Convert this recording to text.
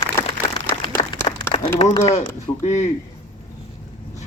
आणि म्हणून शेवटी.